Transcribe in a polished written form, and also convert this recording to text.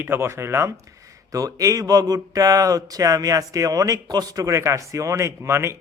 বসাইলাম। তো এই বগুরটা হচ্ছে আমি আজকে অনেক কষ্ট করে কাটছি, অনেক মানে।